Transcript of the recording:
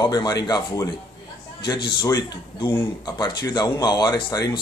Glauber Maringá Vôlei. Dia 18 do 1, a partir da 1 hora, estarei no